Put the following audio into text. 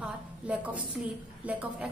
Are lack of sleep, lack of